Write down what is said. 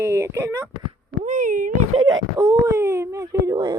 แกล้งน้องโอ้ยแม่ช่วยด้วยโอ้ยแม่ช่วยด้วย